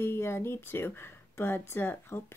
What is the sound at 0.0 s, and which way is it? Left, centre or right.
Speech, left.